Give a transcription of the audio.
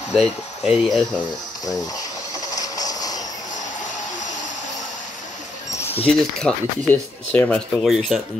They ADS on it range. Did you just share my story or something?